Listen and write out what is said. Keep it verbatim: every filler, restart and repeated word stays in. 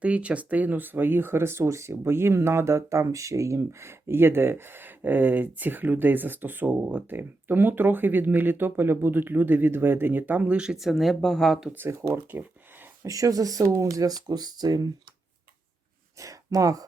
Частину своїх ресурсів, бо їм треба там ще їм є де е, цих людей застосовувати. Тому трохи від Мелітополя будуть люди відведені. Там лишиться небагато цих орків. А що З С У у зв'язку з цим? Маг.